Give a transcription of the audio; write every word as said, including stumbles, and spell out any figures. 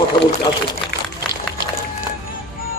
কথা বলতে আসুন।